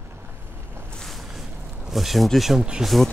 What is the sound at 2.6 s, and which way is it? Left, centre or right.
Speech, centre.